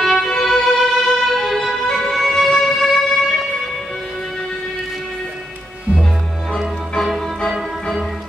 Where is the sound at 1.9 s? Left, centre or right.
Centre.